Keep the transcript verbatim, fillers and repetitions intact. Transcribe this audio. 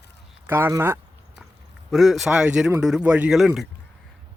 കാണുന്ന ഒരു സാഹചര്യമുണ്ട്, ഒരു വഴികളുണ്ട്.